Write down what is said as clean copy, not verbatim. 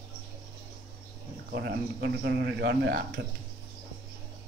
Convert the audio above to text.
Con ăn con chó nó ác thật.